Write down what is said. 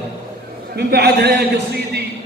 من بعدها يا قصيدي.